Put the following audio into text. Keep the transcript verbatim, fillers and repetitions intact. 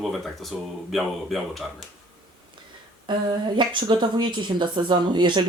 Tak, to są biało, biało-czarne. E, Jak przygotowujecie się do sezonu, jeżeli